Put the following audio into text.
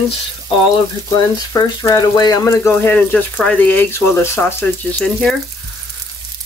All of Glenn's first right away. I'm going to go ahead and just fry the eggs while the sausage is in here.